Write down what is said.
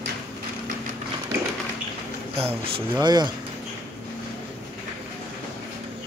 Evo su jaja.